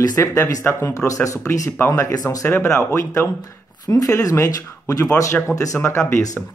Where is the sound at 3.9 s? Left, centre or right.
Left.